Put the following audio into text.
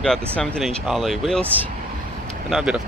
Got the 17-inch alloy wheels and a bit of